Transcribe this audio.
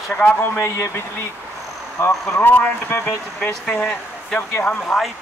Chicago में ये बिजली लो रेंट पे बेचते हैं, जबकि हम हाई।